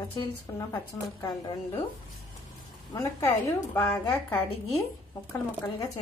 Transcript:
చీల్చుకున్న పచ్చిమిరపకాయలు 2, మునక్కాయలు బాగా కడిగి ముక్కలు ముక్కలుగా.